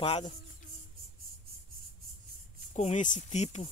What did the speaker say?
Com esse tipo.